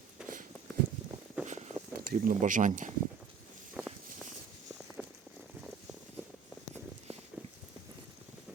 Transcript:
Потрібно бажання.